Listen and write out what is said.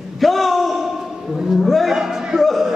Go! Right.